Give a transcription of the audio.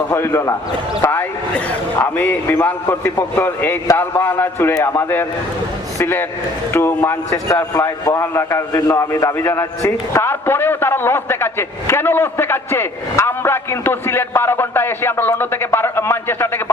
হইল না। তাই আমি বিমান কর্তৃপক্ষের এই তালবাহানা ছুড়ে আমাদের সিলেট two Manchester flight বহাল রাখার জন্য আমি দাবি জানাচ্ছি। তারপরেও তারা লস দেখাচ্ছে। কেন লস দেখাচ্ছে? আমরা কিন্তু সিলেট 12 ঘন্টা এসে আমরা লন্ডন থেকে ম্যানচেস্টার থেকে।